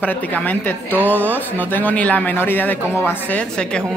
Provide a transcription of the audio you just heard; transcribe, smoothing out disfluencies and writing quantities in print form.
Prácticamente todos, no tengo ni la menor idea de cómo va a ser, sé que es un